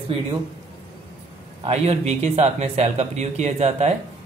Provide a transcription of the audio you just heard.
Video. आई और we के साथ में शैल का प्रयोग किया जाता है।